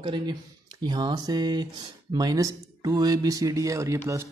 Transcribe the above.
करेंगे। यहाँ से -2abcd है और ये प्लस।